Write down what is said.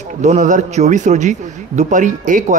2024 रोजी दुपारी 1.